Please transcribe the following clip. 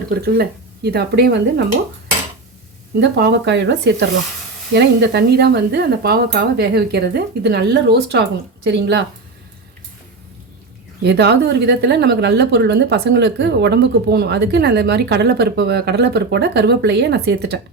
இருக்குல்ல, இதை அப்படியே வந்து நம்ம இந்த பாவக்காயோட சேர்த்துடலாம். ஏன்னா இந்த தண்ணி தான் வந்து அந்த பாவக்காவை வேக வைக்கிறது. இது நல்லா ரோஸ்ட் ஆகும், சரிங்களா? ஏதாவது ஒரு விதத்தில் நமக்கு நல்ல பொருள் வந்து பசங்களுக்கு உடம்புக்கு போகணும். அதுக்கு நான் இந்த மாதிரி கடலைப்பருப்போட கருவேப்பிலையை நான் சேர்த்துட்டேன்.